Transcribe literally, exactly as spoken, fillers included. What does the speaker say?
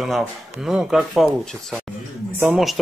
Ну, как получится. Потому что